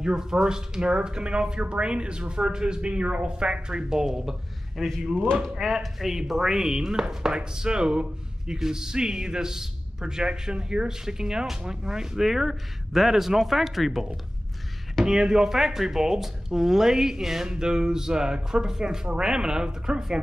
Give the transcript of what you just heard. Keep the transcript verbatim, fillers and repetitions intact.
Your first nerve coming off your brain is referred to as being your olfactory bulb. And if you look at a brain like so, you can see this projection here sticking out, like right there. That is an olfactory bulb. And the olfactory bulbs lay in those uh, cribriform foramina of the cribriform.